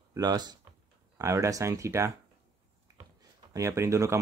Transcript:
Plus iota sine theta, और यहाँ पर इन दोनों का।